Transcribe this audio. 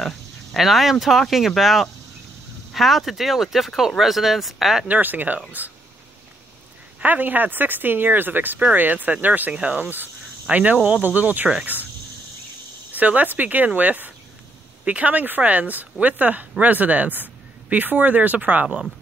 And I am talking about how to deal with difficult residents at nursing homes. Having had 16 years of experience at nursing homes, I know all the little tricks. So let's begin with becoming friends with the residents before there's a problem.